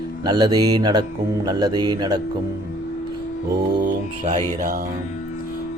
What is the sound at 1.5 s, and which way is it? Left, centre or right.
Speech, centre.